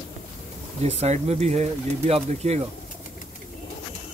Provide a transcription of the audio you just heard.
ये साइड में भी है, ये भी आप देखिएगा।